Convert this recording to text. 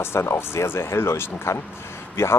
Was dann auch sehr, sehr hell leuchten kann. Wir haben